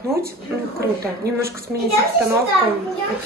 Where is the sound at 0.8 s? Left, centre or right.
Right.